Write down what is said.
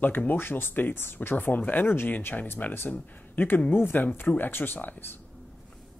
Like emotional states, which are a form of energy in Chinese medicine, you can move them through exercise.